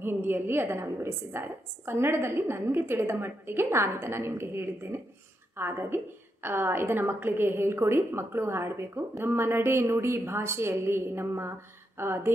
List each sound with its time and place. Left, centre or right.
0.0 s a woman's voice: right